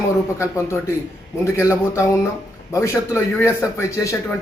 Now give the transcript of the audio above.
రూపకల్పనతో ముందుకెళ్ళబోతా ఉన్నాం. భవిష్యత్తులో యుఎస్ఎఫ్ఐ చేసేటువంటి